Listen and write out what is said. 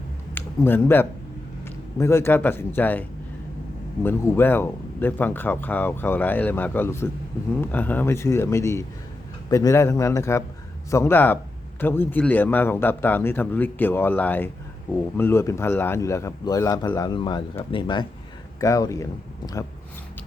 เหมือนแบบ ไม่ค่อยกล้าตัดสินใจ เหมือนหูแว่วได้ฟังข่าวร้ายอะไรมาก็รู้สึกอือหืออ่าฮะไม่เชื่อไม่ดี เป็นไม่ได้ทั้งนั้นนะครับสองดาบถ้าเพิ่งกินเหรียญมาสองดาบตามนี่ทำธุรกิจเกี่ยวกับออนไลน์โอ้มันรวยเป็นพันล้านอยู่แล้วครับร้อยล้านพันล้านมันมาอยู่ครับนี่เห็นไหม9เหรียญนะครับ